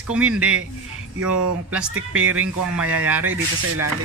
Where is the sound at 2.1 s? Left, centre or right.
Centre.